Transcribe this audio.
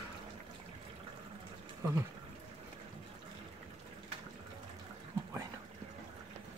Bueno.